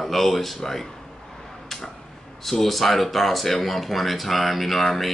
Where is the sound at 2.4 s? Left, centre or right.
Centre.